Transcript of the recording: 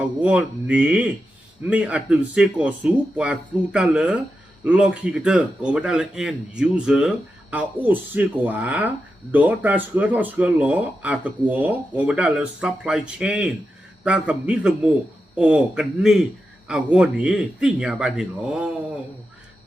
ဂီၢ်န့ၣ် မ့ၢ်အတုၤစ့ၢ်ကီးဆူပှၤသူတၢ်လၢလီၢ်ခံကတၢၢ် ကိးဝဲဒၣ်လၢ end user အအိၣ်စ့ၢ်ကီးဧါ, ဒီးတၢ်ဆှၢထီၣ်ဆှၢလီၤအသကွီၤ ကိးဝဲဒၣ်လၢ supply chain တၢ်သမံသမိးအီၤကန့ၢ်အဂီၢ်န့ၣ် သ့ၣ်ညါဘၣ်န့ၣ်လီၤ.